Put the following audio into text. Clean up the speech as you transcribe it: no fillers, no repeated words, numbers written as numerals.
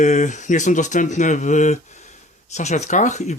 Nie są dostępne w saszetkach i